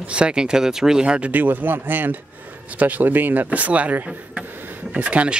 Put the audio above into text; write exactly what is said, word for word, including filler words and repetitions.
Second, because it's really hard to do with one hand, especially being that this ladder is kind of